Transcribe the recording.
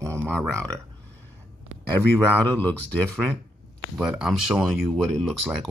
On my router. Every router looks different, but I'm showing you what it looks like.